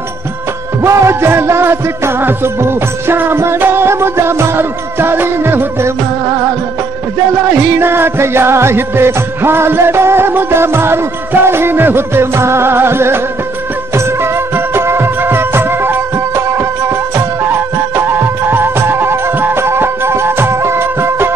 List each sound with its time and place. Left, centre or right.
0.8 s music: right
7.5 s music: right